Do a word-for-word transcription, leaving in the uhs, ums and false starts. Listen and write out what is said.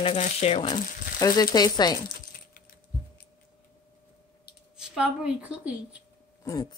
They're gonna share one. What does it taste like? Strawberry cookies. It's